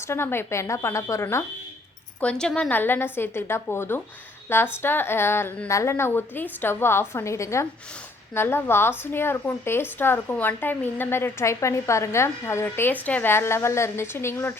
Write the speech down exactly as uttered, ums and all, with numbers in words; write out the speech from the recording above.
நம்ம இப்போ என்ன பண்ண போகிறோன்னா, கொஞ்சமாக நல்லெண்ணெய் சேர்த்துக்கிட்டால் போதும். லாஸ்ட்டாக நல்லெண்ணெய் ஊற்றி ஸ்டவ்வை ஆஃப் பண்ணிவிடுங்க. நல்லா வாசனையாக இருக்கும், டேஸ்ட்டாக இருக்கும். ஒன் டைம் இந்த மாதிரி ட்ரை பண்ணி பாருங்கள். அதோட டேஸ்ட்டே வேறு லெவலில் இருந்துச்சு. நீங்களும்.